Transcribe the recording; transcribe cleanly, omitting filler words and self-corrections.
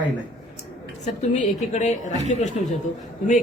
राहिलाय. सर, तुम्ही एकीकडे राष्ट्रीय प्रश्न विचारतो तुम्ही.